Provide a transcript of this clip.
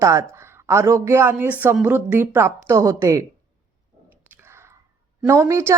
आरोग्य आणि समृद्धी प्राप्त होते. नवमीच्या.